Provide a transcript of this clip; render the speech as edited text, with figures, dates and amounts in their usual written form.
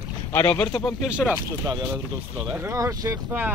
A rower to pan pierwszy raz przeprawia na drugą stronę. Proszę pana.